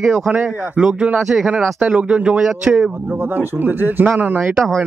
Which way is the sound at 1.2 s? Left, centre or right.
Centre.